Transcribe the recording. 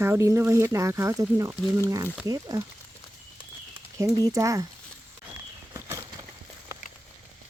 ขาวดินหรือว่าเห็ดหนาขาวจ้ะพี่น้อง เห็ดมันงาม เก็บเอา แข็งดีจ้า